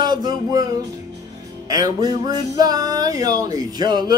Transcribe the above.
The world, and we rely on each other.